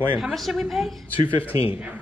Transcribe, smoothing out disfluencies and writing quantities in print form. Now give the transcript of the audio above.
How much did we pay? $215.